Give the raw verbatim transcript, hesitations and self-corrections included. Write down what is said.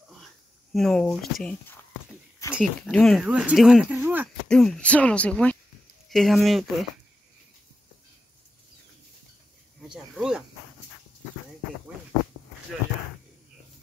No, usted. Sí, de un, de un, de un solo se fue. Sí, es amigo, pues. Mucha ruda. Ay, qué bueno.